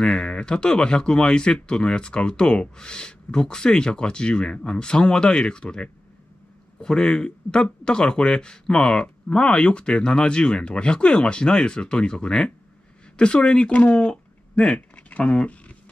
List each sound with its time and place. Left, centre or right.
0.0 s speech: left
13.4 s speech: left